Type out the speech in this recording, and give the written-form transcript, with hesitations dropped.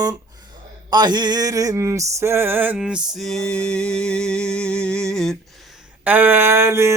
Ahirim sensin. Evvelim.